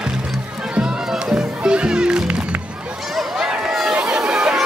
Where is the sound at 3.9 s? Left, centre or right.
Centre.